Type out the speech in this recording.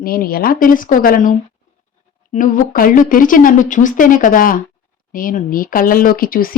నేను ఎలా తెలుసుకోగలను? నువ్వు కళ్ళు తెరిచి నన్ను చూస్తేనే కదా నేను నీ కళ్ళల్లోకి చూసి.